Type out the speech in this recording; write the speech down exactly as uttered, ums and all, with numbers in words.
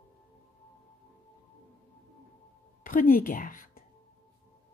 Prenez garde.